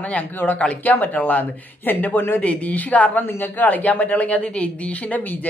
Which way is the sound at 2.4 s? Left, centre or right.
Left.